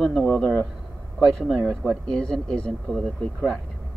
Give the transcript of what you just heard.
In the world are quite familiar with what is and isn't politically correct.